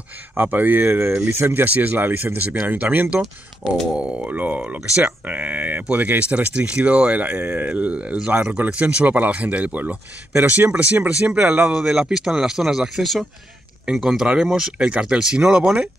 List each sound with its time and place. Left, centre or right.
0.3 s speech: right
0.8 s speech: right
1.6 s speech: right
3.9 s speech: right
4.3 s speech: right
11.7 s speech: centre
13.0 s speech: centre